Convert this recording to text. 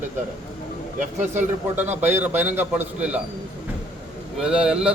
ಇದ್ದಾರೆ. FSL ರಿಪೋರ್ಟನ್ನು ಬಹಿರಂಗ ಪಡಿಸಲಿಲ್ಲ. ಎಲ್ಲ.